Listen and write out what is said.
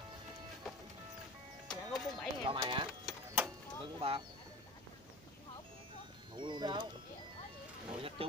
Dạ có 47 ngàn. Tao mày hả? Tôi của tao. Ngủ luôn đi. Ngủ chắc chú.